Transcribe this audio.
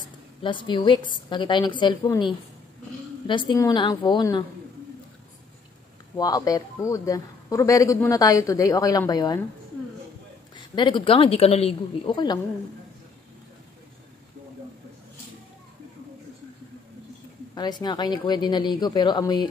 Last few weeks, lagi tayo nag-cellphone eh. Resting muna ang phone. Wow, very good. Puro very good muna tayo today. Okay lang ba yun? Very good ka nga, hindi ka naligo eh. Okay lang yun. Pares nga kayo ni Kuya di naligo, pero amoy.